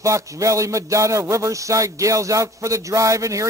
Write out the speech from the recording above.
Fox Valley Madonna, Riverside Gales out for the drive, and here